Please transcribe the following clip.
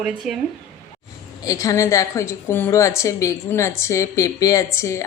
করেছি আমি। এখানে দেখো এই যে কুমড়ো আছে, বেগুন আছে, পেঁপে আছে।